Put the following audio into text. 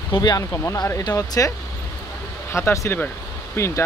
খুবই আনকমন। আর এটা হচ্ছে হাতার স্লিভের প্রিন্টটা।